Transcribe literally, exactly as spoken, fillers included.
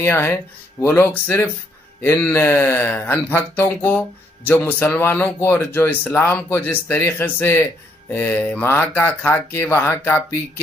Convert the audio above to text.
हैं। वो लोग सिर्फ इन अनभक्तों को, जो मुसलमानों को और जो इस्लाम को जिस तरीके से वहाँ का खा के वहाँ का पी के।